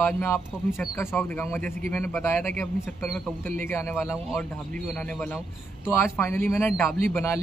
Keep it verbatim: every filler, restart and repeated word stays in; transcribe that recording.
आज मैं आपको अपनी छत का शौक दिखाऊंगा। जैसे कि मैंने बताया था कि अपनी छत पर मैं कबूतर लेके आने वाला हूं और ढाबली भी बनाने वाला हूं। तो आज फाइनली मैंने ढाबली बना ली।